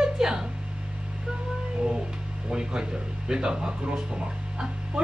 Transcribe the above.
ちゃん。ここに書いてあるベタマクロストマ。あ、こ